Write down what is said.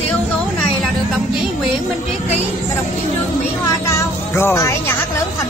Ưu tú này là được đồng chí Nguyễn Minh Triết ký và đồng chí Trương Mỹ Hoa trao tại nhà hát lớn thành.